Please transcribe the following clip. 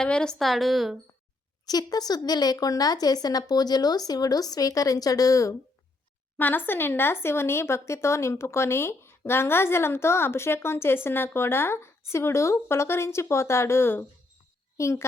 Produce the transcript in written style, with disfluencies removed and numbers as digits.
నెరవేరుస్తాడు. చిత్తశుద్ధి లేకుండా చేసిన పూజలు శివుడు స్వీకరించడు. మనసు నిండా శివుని భక్తితో నింపుకొని గంగాజలంతో అభిషేకం చేసినా కూడా శివుడు పులకరించిపోతాడు. ఇంకా.